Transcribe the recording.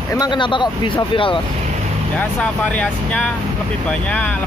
Emang kenapa kok bisa viral, Mas? Biasa variasinya lebih banyak.